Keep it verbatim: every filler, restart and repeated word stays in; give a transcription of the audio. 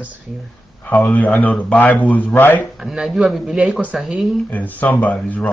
Asifiwe. Hallelujah. I know the Bible is right Najua Biblia iko sahihi and somebody's wrong.